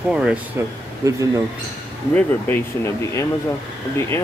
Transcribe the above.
Forest lives in the river basin of the Amazon.